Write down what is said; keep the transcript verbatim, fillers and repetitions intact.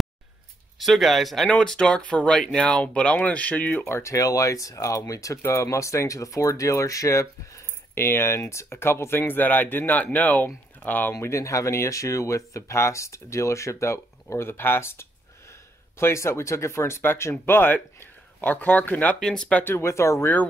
So guys, I know it's dark for right now, but I want to show you our taillights. Um, we took the Mustang to the Ford dealership, and a couple things that I did not know. Um, we didn't have any issue with the past dealership that, or the past place that we took it for inspection, but our car could not be inspected with our rear